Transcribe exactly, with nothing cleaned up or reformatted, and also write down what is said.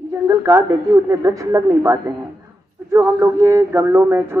जंगल काट देती है उतने वृक्ष लग नहीं पाते हैं। जो हम लोग ये गमलों में।